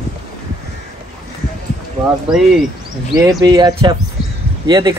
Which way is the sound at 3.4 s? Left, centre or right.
Centre.